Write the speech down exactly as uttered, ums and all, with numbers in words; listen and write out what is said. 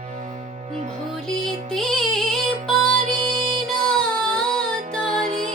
ভুলিতে পারি না তারে।